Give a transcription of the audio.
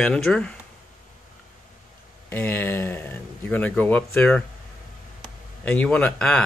Manager, and you're going to go up there and you want to